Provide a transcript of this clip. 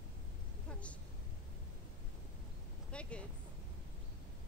Quatsch. Fraggles.